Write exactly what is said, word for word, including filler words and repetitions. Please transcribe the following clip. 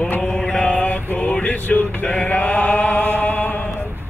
കോടി ശുദ്ധരാ.